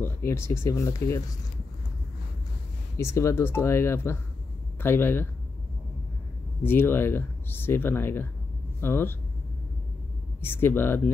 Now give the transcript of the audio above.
8 6 7 लग गया दोस्तों। इसके बाद दोस्तों आएगा आपका 5 आएगा, 0 आएगा, 7 आएगा और इसके बाद में।